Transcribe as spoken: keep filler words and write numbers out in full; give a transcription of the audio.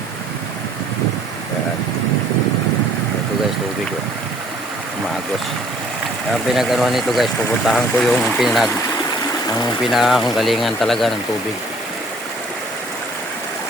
Ayan. Ito guys, tubig oh. Umagos. Ang pinag-anuhan nito guys, pupuntahan ko yung pinag ang pinanggalingan talaga ng tubig.